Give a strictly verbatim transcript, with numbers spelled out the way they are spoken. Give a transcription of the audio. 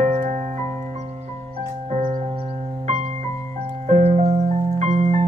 (no speech)